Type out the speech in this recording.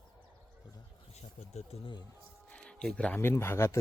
बघा, अशा पद्धतीने हे ग्रामीण भागात.